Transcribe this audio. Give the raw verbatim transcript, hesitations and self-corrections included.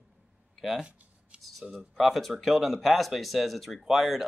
Okay? So the prophets were killed in the past, but he says it's required.